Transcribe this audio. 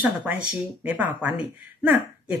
算的关系，没办法管理，那也。